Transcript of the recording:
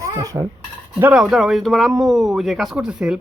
দাঁড়াও দাঁড়াও, এই তোমার আম্মু ওই যে কাজ করতেছে, হেল্প।